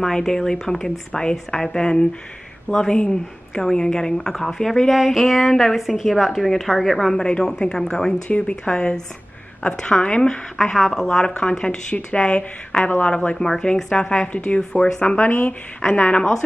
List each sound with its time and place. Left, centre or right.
0.0 s a woman's voice: centre
7.2 s a woman's voice: centre
8.3 s a woman's voice: left
10.6 s a woman's voice: centre
11.9 s a woman's voice: left
13.4 s a woman's voice: centre
15.2 s a woman's voice: left
16.2 s a woman's voice: centre